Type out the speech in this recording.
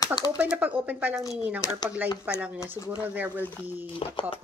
Pag-open na pag-open pa lang ni Ninang or pag live pa lang niya, siguro there will be a couple.